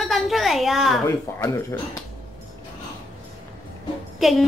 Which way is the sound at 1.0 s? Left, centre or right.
Centre.